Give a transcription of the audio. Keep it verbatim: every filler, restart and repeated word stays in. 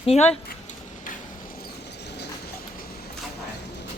นี่เฮ้ย